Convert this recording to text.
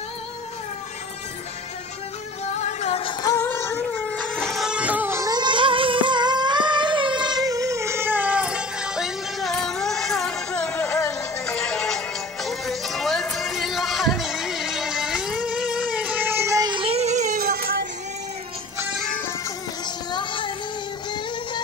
وانت مخبى بقلبي وبتودي الحنين ليلي الحنين.